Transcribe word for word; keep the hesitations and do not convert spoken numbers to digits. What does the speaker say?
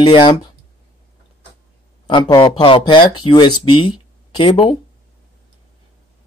Milliamp amp hour power pack, U S B cable.